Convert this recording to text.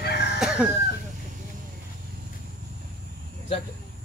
Dos hijos que tiene. O sea que